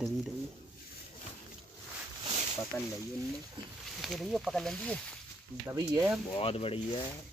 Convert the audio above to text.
दबी दबी पकड़ ली उनने। दबी है, पकड़ लेंदी है, दबी है, बहुत बड़ी है।